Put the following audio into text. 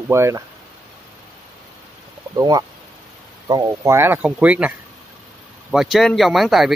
B nè, đúng không ạ? Con ổ khóa là không khuyết nè. Và trên dòng bán tải Việt.